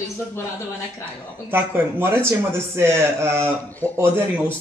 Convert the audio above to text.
Izložbu radova na kraju ovoga. Tako je, morat ćemo da se odelimo u